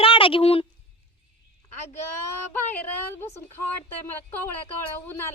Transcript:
राडा घेऊन? अगं, बाहेरच बसून खाऊ वाटतंय मला कवळ्या कवळ्या उन्हाला.